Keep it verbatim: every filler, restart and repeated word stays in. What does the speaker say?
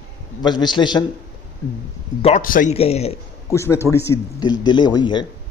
बस विश्लेषण डॉट सही गए हैं, कुछ में थोड़ी सी डिले हुई है।